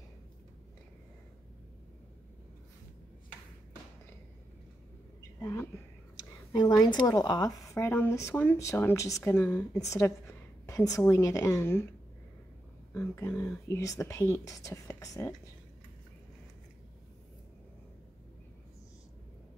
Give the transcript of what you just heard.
Do that. My line's a little off right on this one, so I'm just gonna, instead of penciling it in, I'm gonna use the paint to fix it.